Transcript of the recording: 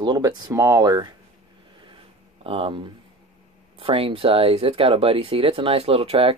A little bit smaller frame size. It's got a buddy seat. It's a nice little tractor.